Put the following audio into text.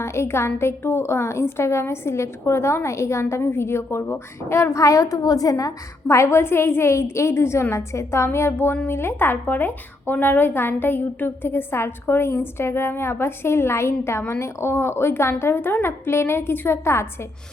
এই গানটা একটু ইনস্টাগ্রামে সিলেক্ট করে দাও না, এই গানটা আমি ভিডিও করব। এবার ভাইও তো বোঝে না, ভাই বলছে এই যে এই এই দুজন আছে। তো আমি আর বোন মিলে তারপরে ওনার ওই গানটা ইউটিউব থেকে সার্চ করে ইনস্টাগ্রামে আবার সেই লাইনটা, মানে ওই গানটার ভেতরে না প্লেনের কিছু একটা আছে।